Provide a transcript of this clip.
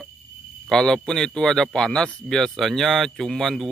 Kalaupun itu ada panas, biasanya cuma